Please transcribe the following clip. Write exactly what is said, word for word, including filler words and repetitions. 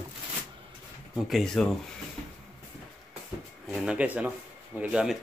Okay, so ayan na guys, ano, magagamit.